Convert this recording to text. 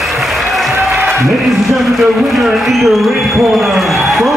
Ladies and gentlemen, the winner in the red corner from